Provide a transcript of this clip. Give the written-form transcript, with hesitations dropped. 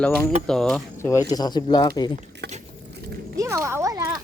Dalawang ito, si Whitey saka si Blackie. Di mawawala.